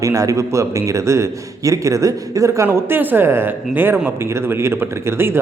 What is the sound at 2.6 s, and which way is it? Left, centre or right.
Speech, right.